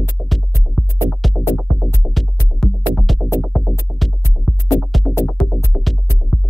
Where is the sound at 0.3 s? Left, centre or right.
Centre.